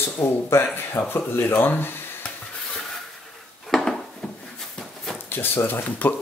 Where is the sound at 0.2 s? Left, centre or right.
Left.